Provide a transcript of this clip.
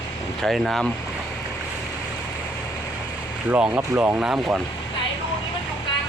ใช้น้ำ ลองครับลองน้ำก่อน ไหนรูนี้มันอยู่กลาง